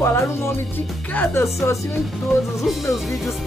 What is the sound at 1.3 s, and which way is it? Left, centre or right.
Speech, left.